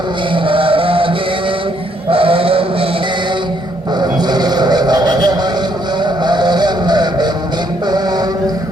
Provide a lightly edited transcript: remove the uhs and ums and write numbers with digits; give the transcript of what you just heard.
നാടാകെ പലരും പുഞ്ചിരിയുടെ കവചമണിഞ്ഞു മലരങ്ങൾ ബന്ധിപ്പൂ.